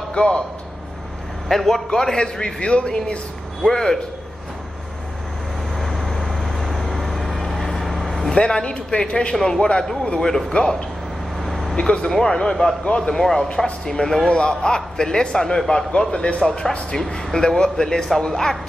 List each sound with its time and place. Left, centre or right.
0.1 s a man's voice: left
1.5 s a man's voice: centre
1.9 s a man's voice: centre
3.6 s a man's voice: centre
5.8 s vehicle: centre
8.4 s a man's voice: left
11.3 s a sound: centre
12.1 s a man's voice: centre
13.2 s a man's voice: centre
16.1 s a man's voice: left